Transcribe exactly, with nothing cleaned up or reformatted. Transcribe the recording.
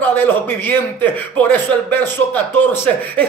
De los vivientes. Por eso el verso catorce.